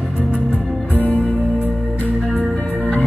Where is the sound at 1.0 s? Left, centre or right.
Left.